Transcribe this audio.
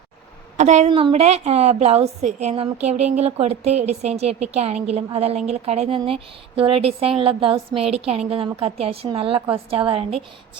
അതായത് നമ്മുടെ ബ്ലൗസ് നമുക്ക് എവിടെയെങ്കിലും കൊടുത്ത് ഡിസൈൻ ചെയ്യിപ്പിക്കുകയാണെങ്കിലും അതല്ലെങ്കിൽ കടയിൽ നിന്ന് ഇതുപോലെ ഡിസൈനുള്ള ബ്ലൗസ് മേടിക്കുകയാണെങ്കിൽ നമുക്ക് അത്യാവശ്യം നല്ല കോസ്റ്റ് ആവാറുണ്ട്.